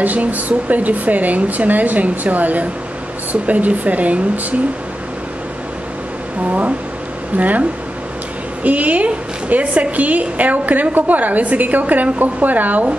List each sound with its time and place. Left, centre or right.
0.0 s speech: right
7.3 s speech: right
8.6 s a woman's voice: right